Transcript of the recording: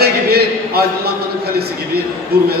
Gibi, aydınlanmanın kalesi gibi durmaya.